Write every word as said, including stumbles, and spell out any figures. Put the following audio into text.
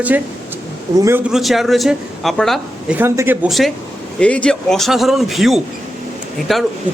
রয়েছে, রুমেও দুটো চেয়ার রয়েছে। আপনারা এখান থেকে বসে এই যে অসাধারণ ভিউ, এটার।